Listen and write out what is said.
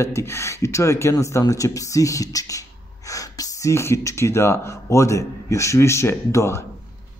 I čovjek jednostavno će psihički da ode još više dole.